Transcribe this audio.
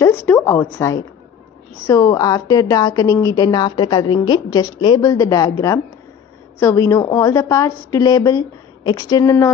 To outside. So after darkening it and after coloring it, just label the diagram. So we know all the parts to label: external.